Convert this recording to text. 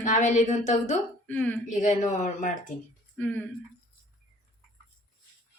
ಆಮೇಲೆ ಇದನ್ನ ತೆಗೆದು ಈಗ ಮಾಡ್ತೀನಿ.